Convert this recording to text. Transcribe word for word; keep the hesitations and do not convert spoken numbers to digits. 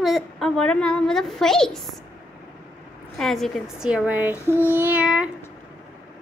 With a watermelon with a face. As you can see over here.